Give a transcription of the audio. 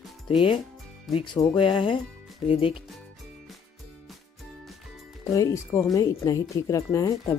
तो ये मिक्स हो गया है। ये देखिए, तो इसको हमें इतना ही ठीक रखना है। तब।